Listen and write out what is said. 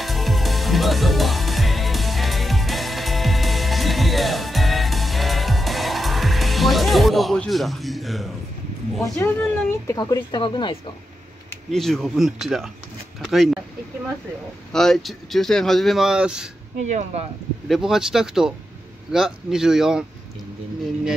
ちょうど50だ。 50分の2って確率高くないですか？ 25分の1だ。高いね。いきますよ。はい、抽選始めます。 24番。レポ8タクトが24。